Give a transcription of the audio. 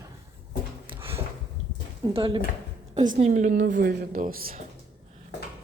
Далі знімлю новий відос.